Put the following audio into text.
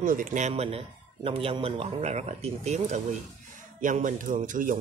Người Việt Nam mình á, nông dân mình vẫn là rất là tiên tiến, tại vì dân mình thường sử dụng.